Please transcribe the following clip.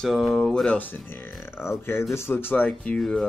So what else in here? Okay, this looks like you